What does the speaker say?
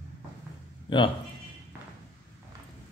Ja.